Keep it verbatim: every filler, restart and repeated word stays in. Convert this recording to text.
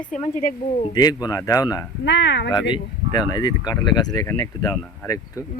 মানছি দেখবো। দেখবো না, দাও না। ভাবি। না, মানছি দেখবো। দাও না, এই যে কাঁঠালের গাছের এখানে একটু দাও না, আর একটু।